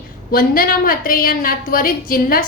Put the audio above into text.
वंदना म्हात्रे यांना त्वरित जिल्हा.